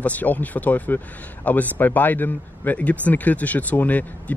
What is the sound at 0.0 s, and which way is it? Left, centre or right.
Speech, left.